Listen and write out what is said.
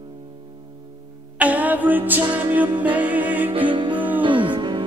Every time you make a move.